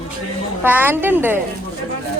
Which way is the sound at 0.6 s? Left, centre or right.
Centre.